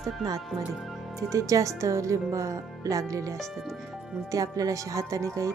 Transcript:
असतात ना आतमध्ये, तिथे जास्त लिंब लागलेले असतात. मग ते आपल्याला असे हाताने काही.